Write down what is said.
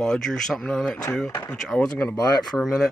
Smudge or something on it too, which I wasn't going to buy it for a minute.